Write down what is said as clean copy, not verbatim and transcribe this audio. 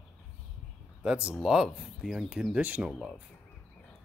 That's love, the unconditional love.